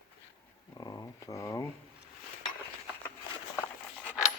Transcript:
O, tam.